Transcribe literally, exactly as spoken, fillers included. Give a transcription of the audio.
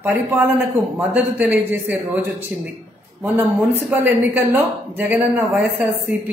పరిపాలనకు మద్దతు తెలియజేసే రోజు వచ్చింది. మొన్న మున్సిపల్ ఎన్నికల్లో జగనన్న వైఎస్ఆర్సీపీ.